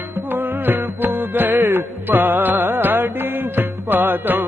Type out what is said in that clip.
உன் புகழ் பாடி பாதம்.